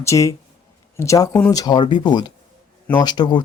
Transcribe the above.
যা কোনো ঝড় বিপদ নষ্ট করতে।